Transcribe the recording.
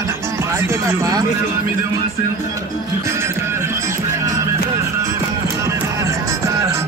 Vai que tá. Ela me deu uma sentada.